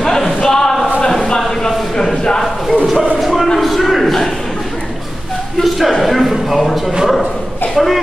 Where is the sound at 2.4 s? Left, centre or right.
Centre.